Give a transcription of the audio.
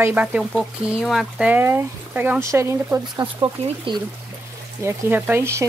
Aí bater um pouquinho até pegar um cheirinho, depois descanso um pouquinho e tiro. E aqui já tá enchendo.